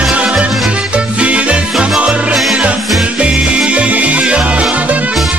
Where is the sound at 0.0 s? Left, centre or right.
Right.